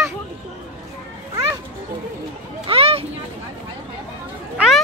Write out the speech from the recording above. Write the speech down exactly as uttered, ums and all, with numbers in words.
啊啊！